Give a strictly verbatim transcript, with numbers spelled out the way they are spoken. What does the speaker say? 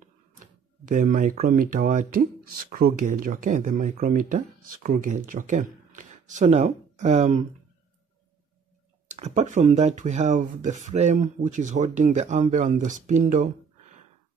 The micrometer what? Screw gauge, okay? The micrometer screw gauge, okay? So now, um, apart from that, we have the frame which is holding the anvil and the spindle.